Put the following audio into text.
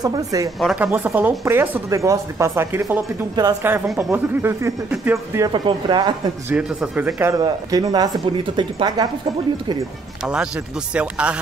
Sobrancelha. A hora que a moça falou o preço do negócio de passar aqui, ele falou, pediu um pedaço de carvão pra moça, que não tinha dinheiro pra comprar. Gente, essas coisas é caro, né? Quem não nasce bonito tem que pagar pra ficar bonito, querido. Olha lá, gente do céu,